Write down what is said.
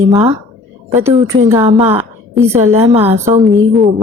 မှာဘယ်သူထွင်ကာမှဤဇာတ်လမ်းမှာဆုံးမည်ဟု။